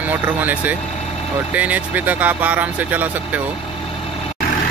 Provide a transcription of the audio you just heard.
Motor होने से, और 10 HP तक आप आराम से चला सकते हो।